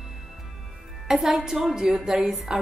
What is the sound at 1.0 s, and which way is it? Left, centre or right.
Speech, centre.